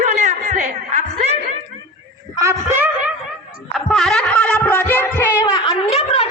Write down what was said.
આપશે? આપશે? આપશે? ભારતમાલા પ્રોજેક્ટ છે, એવા અન્ય.